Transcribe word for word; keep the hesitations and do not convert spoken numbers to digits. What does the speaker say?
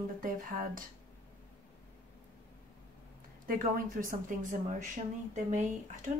That they've had, they're going through some things emotionally. They may, I don't